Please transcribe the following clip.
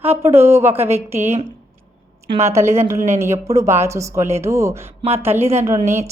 అప్పుడు ఒక వ్యక్తి, మా తల్లిదండ్రులు నేను ఎప్పుడూ బాగా చూసుకోలేదు, మా తల్లిదండ్రుల్ని.